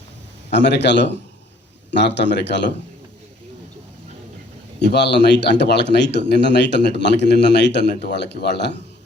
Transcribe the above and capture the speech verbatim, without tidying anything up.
అమెరికాలో, నార్త్ అమెరికాలో ఇవాళ నైట్, అంటే వాళ్ళకి నైట్, నిన్న నైట్ అన్నట్టు, మనకి నిన్న నైట్ అన్నట్టు వాళ్ళకి ఇవాళ.